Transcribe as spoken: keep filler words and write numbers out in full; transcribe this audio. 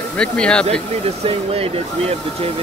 Make me happy. Exactly the same way that we have the J.